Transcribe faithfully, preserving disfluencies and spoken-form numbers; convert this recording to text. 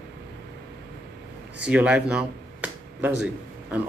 See your life now? That's it. And